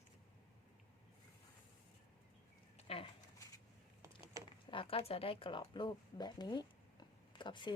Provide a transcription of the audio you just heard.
อ่ะ เราก็จะได้กรอบรูปแบบนี้ กรอบสี่